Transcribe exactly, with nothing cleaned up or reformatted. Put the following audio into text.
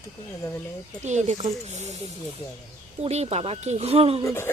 এই দেখুন, উরে বাবা কি গরম।